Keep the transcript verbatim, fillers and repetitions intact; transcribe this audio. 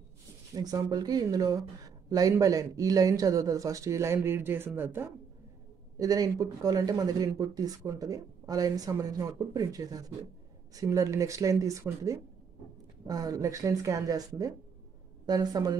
ఎగ్జాంపుల్కి ఇందులో line by line ఈ లైన్ చదువుతుంది ఫస్ట్. ఈ లైన్ రీడ్ చేసిన తర్వాత ఏదైనా ఇన్పుట్ కావాలంటే మన దగ్గర ఇన్పుట్ తీసుకుంటుంది, ఆ లైన్కి సంబంధించిన అవుట్పుట్ ప్రింట్ చేసేస్తుంది. Similarly next line తీసుకుంటుంది, next line scan చేస్తుంది, దానికి సంబంధించిన.